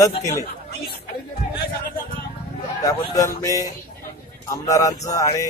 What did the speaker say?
मदत केली, त्याबद्दल मी आमदारांचं आणि.